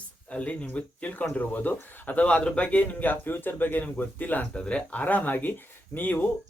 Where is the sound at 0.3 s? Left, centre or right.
Centre.